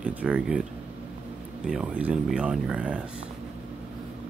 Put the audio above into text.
It's very good. You know, he's going to be on your ass.